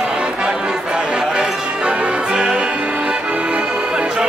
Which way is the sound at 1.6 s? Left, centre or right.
Right.